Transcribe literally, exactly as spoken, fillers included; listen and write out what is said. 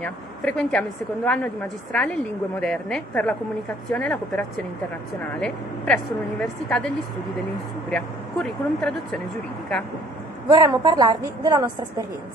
Frequentiamo il secondo anno di magistrale in Lingue Moderne per la comunicazione e la cooperazione internazionale presso l'Università degli Studi dell'Insubria, curriculum traduzione giuridica. Vorremmo parlarvi della nostra esperienza.